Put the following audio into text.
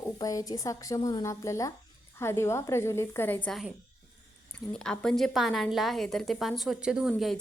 उपायाची साक्ष म्हणून आपल्याला हा दिवा प्रज्वलित करायचा आहे. आणि आपण जे पान आणलं आहे तर ते पान स्वच्छ धुवून घ्यायचं.